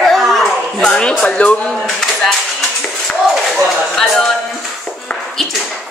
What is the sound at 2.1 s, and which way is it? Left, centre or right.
Music, centre.